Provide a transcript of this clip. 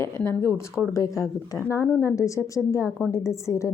ನನಗೆ ಉಡ್ಸ್ಕೊಡ್ಬೇಕಾಗುತ್ತೆ. ನಾನು ನನ್ನ ರಿಸೆಪ್ಷನ್ಗೆ ಹಾಕೊಂಡಿದ್ದ ಸೀರೆ.